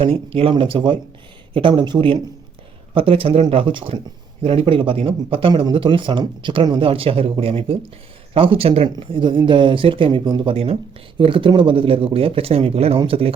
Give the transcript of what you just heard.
சனி, 7ஆம் இடம் செவ்வாய், 8ஆம் இடம் சூரியன், 10ல் சந்திரன், ராகு, சுக்கிரன். இதன் அடிப்படையில் பார்த்தீங்கன்னா 10ஆம் இடம் வந்து தொழில் ஸ்தானம், சுக்கிரன் வந்து ஆட்சியாக இருக்கக்கூடிய அமைப்பு. ராகு சந்திரன் இந்த சேர்க்கை அமைப்பு வந்து பார்த்தீங்கன்னா இவருக்கு திருமண பந்தத்தில் இருக்கக்கூடிய பிரச்சனை அமைப்புகளை நவம்சத்திலே.